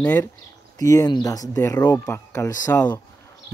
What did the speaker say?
Tiendas de ropa, calzado.